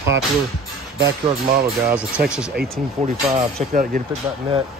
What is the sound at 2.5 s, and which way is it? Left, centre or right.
Speech, right.